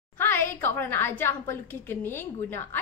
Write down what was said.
Hai, Kak Farah nak ajar hampa lukis kening guna.